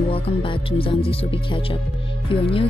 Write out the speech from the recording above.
Welcome back to Mzansi Soapie Catch Up. If you are new